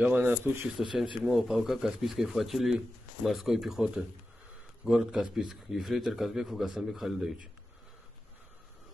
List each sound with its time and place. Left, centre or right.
0.0 s speech: right
0.7 s a man's voice: centre